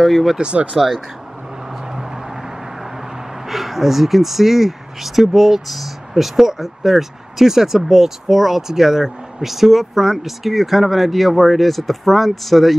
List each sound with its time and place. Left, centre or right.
0.0 s speech: centre
1.9 s vehicle: centre
3.4 s speech: centre